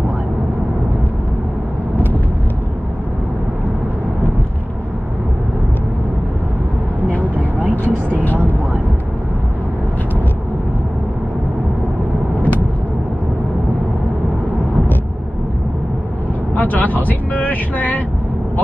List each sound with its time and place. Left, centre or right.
7.3 s vehicle: right
8.2 s vehicle: left
12.4 s vehicle: left
16.5 s vehicle: left